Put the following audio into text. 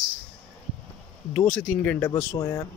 2 से 3 घंटे बस सोए हैं।